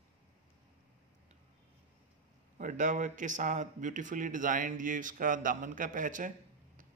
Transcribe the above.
अड्डा वर्क के साथ ब्यूटीफुली डिज़ाइंड ये इसका दामन का पैच है।